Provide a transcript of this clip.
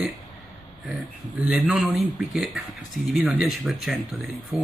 Le non olimpiche si dividono il 10% dei fondi.